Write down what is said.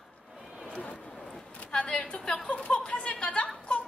다들 투표 콕콕 하실 거죠? 콕!